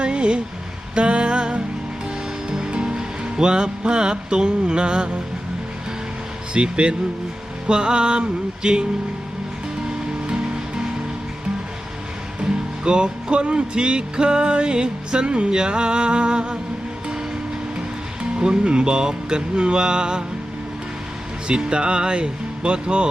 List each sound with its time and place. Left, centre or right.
0.0 s a sound: right
2.5 s music: centre
6.5 s music: right
10.2 s music: right
12.4 s music: right
17.7 s speech: right
21.4 s music: right